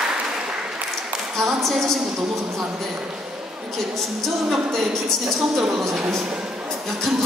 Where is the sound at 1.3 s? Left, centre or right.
Centre.